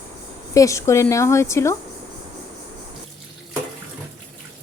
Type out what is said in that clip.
Paste করে নেওয়া হয়েছিল।